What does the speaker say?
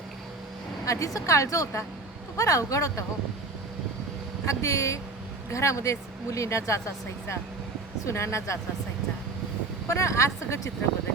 आधीचा काळ जो होता तो फार अवघड होता हो. अगदी घरामध्येच मुलींना जाच असायचा, सुनांना जाच असायचा. पण आज सगळं चित्र बदललं.